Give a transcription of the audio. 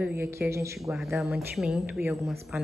E aqui a gente guarda mantimento e algumas panelas.